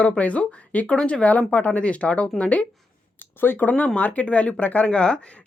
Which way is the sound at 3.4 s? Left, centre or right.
Left.